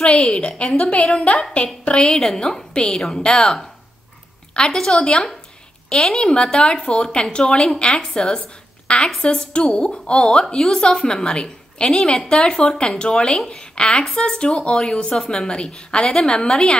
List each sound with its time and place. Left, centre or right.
0.0 s a woman's voice: centre
1.9 s a woman's voice: centre